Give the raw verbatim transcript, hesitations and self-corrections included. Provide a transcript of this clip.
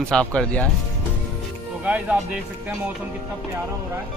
साफ कर दिया है। तो गाइस आप देख सकते हैं मौसम कितना प्यारा हो रहा है।